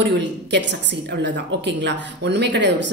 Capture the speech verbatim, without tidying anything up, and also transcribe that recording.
You will get succeed, அவ்வளோதான், ஓகேங்களா? ஒன்றுமே கிடையாது. ஒரு.